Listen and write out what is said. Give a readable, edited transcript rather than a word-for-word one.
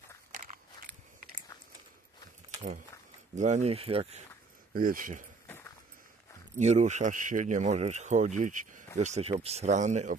To dla nich, jak wiecie, nie ruszasz się, nie możesz chodzić, jesteś obsrany,